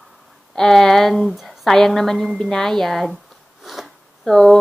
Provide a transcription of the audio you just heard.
And sayang naman yung binayad. So,